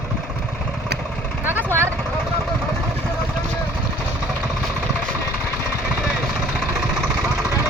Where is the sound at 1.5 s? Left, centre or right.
Right.